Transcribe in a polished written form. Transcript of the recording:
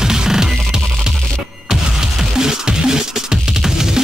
(no speech)